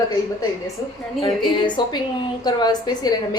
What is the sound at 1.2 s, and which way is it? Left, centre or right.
A woman's voice, centre.